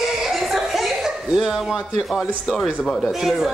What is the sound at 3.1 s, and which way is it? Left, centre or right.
Speech, centre.